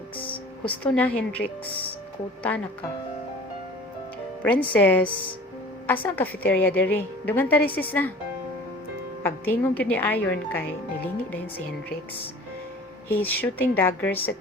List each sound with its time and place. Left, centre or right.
0.7 s a woman's voice: centre
4.4 s a woman's voice: centre
9.2 s a woman's voice: centre
13.1 s a woman's voice: centre